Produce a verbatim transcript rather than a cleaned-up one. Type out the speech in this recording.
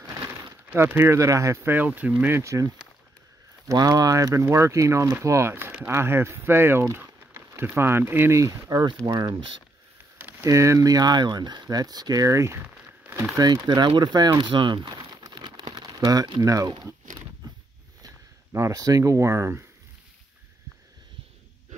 Up here that I have failed to mention, while I have been working on the plots, I have failed to find any earthworms in the island. That's scary. You think that I would have found some, but no, not a single worm.